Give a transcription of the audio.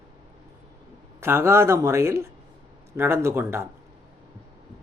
தகாத முறையில் நடந்து கொண்டான்.